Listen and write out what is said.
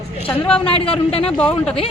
చంద్రబాబు నాయుడు గారు ఉంటేనే బాగుంటుంది.